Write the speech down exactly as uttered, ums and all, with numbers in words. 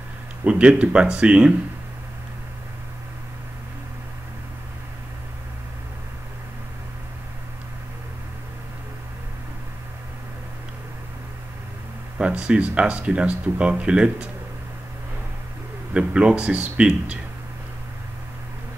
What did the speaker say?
We get to part C. Part C is asking us to calculate the block's speed.